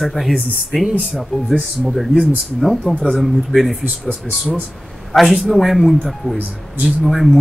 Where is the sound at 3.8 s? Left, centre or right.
Right.